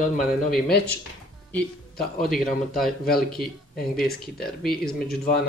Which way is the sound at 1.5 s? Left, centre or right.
Centre.